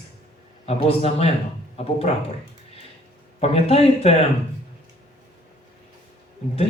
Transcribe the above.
Або знамено, або прапор. Пам'ятаєте, де